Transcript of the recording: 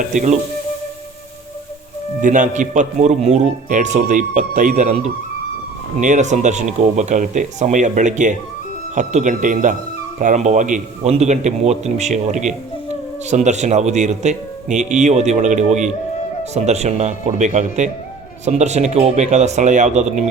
ಅಭ್ಯರ್ಥಿಗಳು ದಿನಾಂಕ 23-3-2025ರಂದು ನೇರ ಸಂದರ್ಶನಕ್ಕೆ ಹೋಗಬೇಕಾಗುತ್ತೆ. ಸಮಯ ಬೆಳಗ್ಗೆ 10 ಗಂಟೆಯಿಂದ ಪ್ರಾರಂಭವಾಗಿ 1 ಗಂಟೆ 30 ನಿಮಿಷವರೆಗೆ ಸಂದರ್ಶನ ಅವಧಿ ಇರುತ್ತೆ. ಈ ಅವಧಿ ಒಳಗಡೆ ಹೋಗಿ ಸಂದರ್ಶನ ಕೊಡಬೇಕಾಗುತ್ತೆ. ಸಂದರ್ಶನಕ್ಕೆ ಹೋಗಬೇಕಾದ ಸ್ಥಳ ಯಾವುದಾದ್ರೂ ನಿಮಗೆ.